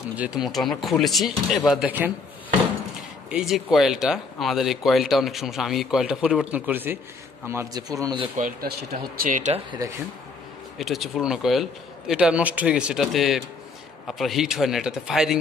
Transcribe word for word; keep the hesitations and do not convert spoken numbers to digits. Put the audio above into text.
যেহেতু মোটর আমরা খুলেছি, এবার দেখেন এই যে কয়েলটা, আমাদের এই কয়েলটা অনেক সমস্যা। আমি এই কয়েলটা পরিবর্তন করেছি। আমার যে পুরনো যে কয়েলটা সেটা হচ্ছে এটা, দেখেন এটা হচ্ছে পুরনো কয়েল, এটা নষ্ট হয়ে গেছে, এটাতে আপনার হিট হয় না, এটাতে ফায়ারিং।